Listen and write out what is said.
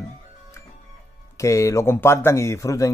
Que lo compartan y disfruten.